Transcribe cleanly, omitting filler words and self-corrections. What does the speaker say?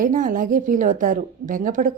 అయినా అలాగే ఫీల్ అవుతారు, బెంగపడకు.